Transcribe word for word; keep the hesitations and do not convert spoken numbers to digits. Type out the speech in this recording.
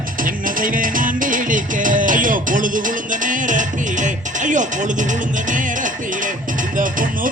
என்ன செய்வேன் நான் வீழிக்க. ஐயோ பொழுது குழுந்த நேரத்திலே, ஐயோ பொழுது குழுந்த நேரத்திலே இந்த பொண்ணு.